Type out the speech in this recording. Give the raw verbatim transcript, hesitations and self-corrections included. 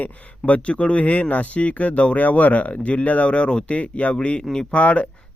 बच्चू कडू हे नाशिक दौऱ्यावर, जिल्हा दौऱ्यावर होते. यावेळी निफाड.